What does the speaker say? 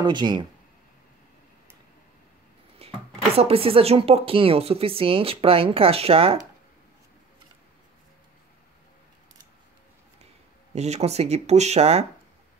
Canudinho. Porque só precisa de um pouquinho, o suficiente para encaixar e a gente conseguir puxar.